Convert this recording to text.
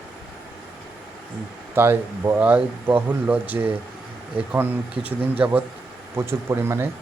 তাই বলাই বাহুল্য যে এখন কিছুদিন যাবৎ প্রচুর পরিমাণে।